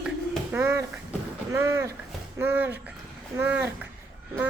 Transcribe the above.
Mark, Mark, Mark, Mark.